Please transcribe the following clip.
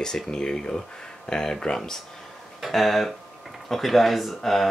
Place it near your drums. Okay guys,